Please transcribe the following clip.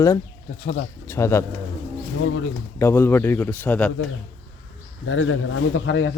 বললেন? এটা 6 দাঁত। 6 দাঁত। ডবল বডি গরু। ডবল বডির গরু, 6 দাঁত। দেখেন, দাঁড়িয়ে দেখেন, আমি তো খাড়াই আছি।